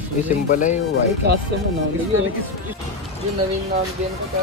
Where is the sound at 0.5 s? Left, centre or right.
Left.